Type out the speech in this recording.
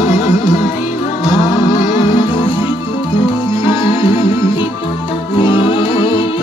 あのひととき。